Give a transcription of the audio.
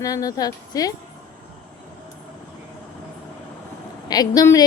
বানানো থাকছে একদম।